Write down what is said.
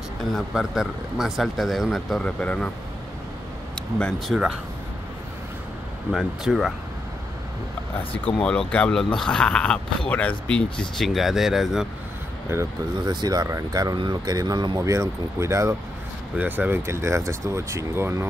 En la parte más alta de una torre, pero no. Ventura. Ventura. Así como lo que hablo, ¿no? Puras pinches chingaderas, ¿no? Pero pues no sé si lo arrancaron, no lo querían, no lo movieron con cuidado. Pues ya saben que el desastre estuvo chingón, ¿no?